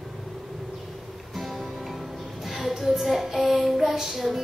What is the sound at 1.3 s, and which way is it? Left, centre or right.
Music, centre.